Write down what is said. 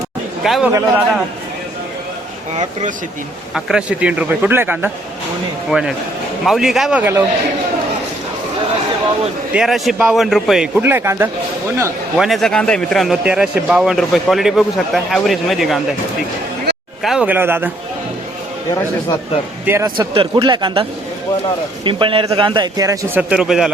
काय बघायला दादा? 1103. 1103 रुपये. कुठला आहे कांदा? वण्यात. माऊली, काय बघायला? 1352 रुपये. कुठला आहे कांदा? वण्याचा कांदा आहे मित्रांनो, 1352 रुपये. क्वालिटी बघू शकता, ॲव्हरेज मध्ये कांदा आहे. ठीक आहे. काय बघायला हो दादा? 1370. 1370. कुठला आहे कांदा? पिंपळनेरचा कांदा आहे, 1370 रुपये झाला.